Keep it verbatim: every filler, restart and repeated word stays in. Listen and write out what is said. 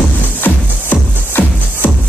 (no speech)